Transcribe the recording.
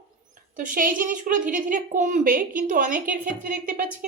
তো সেই জিনিসগুলো ধীরে ধীরে কমবে, কিন্তু অনেকের ক্ষেত্রে দেখতে পাচ্ছি।